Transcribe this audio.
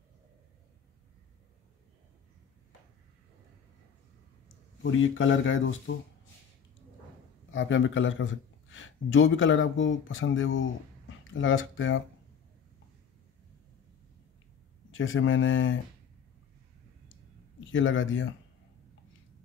और ये कलर का है दोस्तों, आप यहाँ पे कलर कर सकते, जो भी कलर आपको पसंद है वो लगा सकते हैं आप। जैसे मैंने ये लगा दिया।